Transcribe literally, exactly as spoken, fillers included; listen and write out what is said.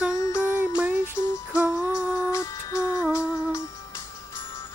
รั้งได้ไหมฉันขอโทษ